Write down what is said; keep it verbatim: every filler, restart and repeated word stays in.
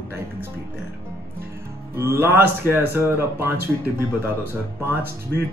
typing speed there. Last क्या है sir, अब पांचवी टिप भी बता दो सर। पांचवी।